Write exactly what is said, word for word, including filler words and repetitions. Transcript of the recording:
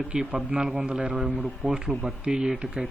పద్నాలుగు వందల ఇరవై మూడు పోస్టులు భర్తీ చేయుటకై.